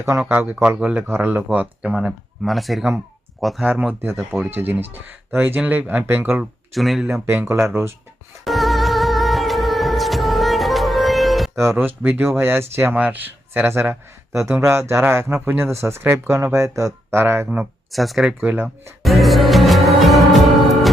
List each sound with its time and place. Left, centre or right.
0.3 s speech: right
1.5 s speech: centre
2.0 s speech: centre
3.7 s speech: centre
6.7 s speech: centre
7.1 s speech: right
8.4 s music: centre
11.8 s speech: right
17.1 s speech: right
17.9 s speech: centre
18.4 s speech: right
19.0 s music: centre